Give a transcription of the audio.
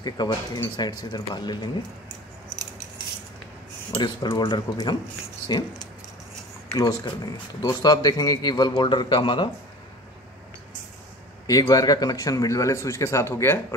के कवर के इन साइड से इधर बाहर ले लेंगे और इस बल्ब होल्डर को भी हम सेम क्लोज कर देंगे। तो दोस्तों आप देखेंगे कि बल्ब होल्डर का हमारा एक वायर का कनेक्शन मिडिल वाले स्विच के साथ हो गया है और।